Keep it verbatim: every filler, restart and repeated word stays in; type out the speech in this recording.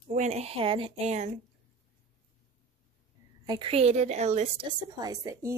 Went ahead and I created a list of supplies that you